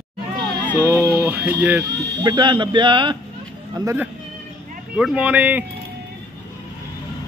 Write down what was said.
तो ये बेटा नव्या अंदर जा। Good morning.